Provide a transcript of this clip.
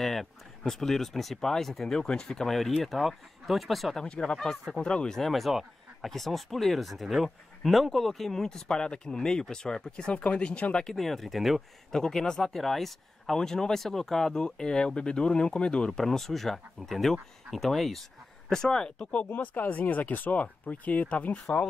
Nos puleiros principais, entendeu? Que é onde fica a maioria e tal. Então, tipo assim, ó, tá ruim de gravar por causa dessa contraluz, né? Mas, ó, aqui são os puleiros, entendeu? Não coloquei muito espalhado aqui no meio, pessoal, porque senão fica ruim da gente andar aqui dentro, entendeu? Então, coloquei nas laterais, aonde não vai ser alocado o bebedouro nem o comedouro, pra não sujar, entendeu? Então é isso. Pessoal, tô com algumas casinhas aqui só, porque tava em falta.